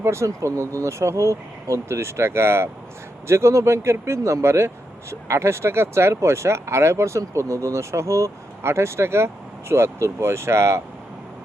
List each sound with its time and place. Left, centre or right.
0.0 s speech: right